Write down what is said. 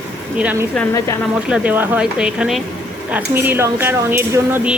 নিরামিষ রান্নায় চানা মশলা দেওয়া হয়। তো এখানে কাশ্মীরি লঙ্কা রঙের জন্য দিয়ে।